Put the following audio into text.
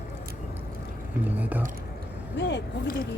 1m. 왜 거기들이?